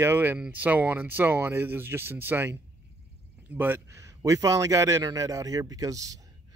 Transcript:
And so on and so on. It is just insane. But we finally got internet out here because